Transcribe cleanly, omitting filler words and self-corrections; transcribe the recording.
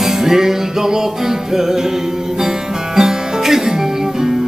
Vida louco inteiro, que.